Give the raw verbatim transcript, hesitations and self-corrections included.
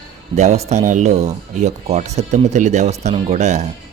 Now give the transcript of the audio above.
దేవస్థానాల్లో ఈ యొక్క కోట సత్తెమ్మ తల్లి దేవస్థానం కూడా.